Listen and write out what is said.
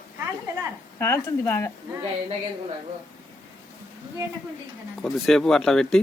కాలుతుంది బాగా. కొద్దిసేపు అట్లా పెట్టి.